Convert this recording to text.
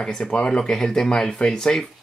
Que se pueda ver lo que es el tema del failsafe.